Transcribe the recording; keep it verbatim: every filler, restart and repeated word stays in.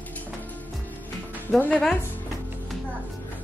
¿Dónde vas?